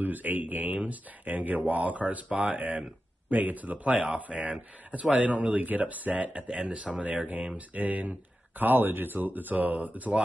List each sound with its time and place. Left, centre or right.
0.0 s speech: right
3.3 s speech: right
6.3 s speech: right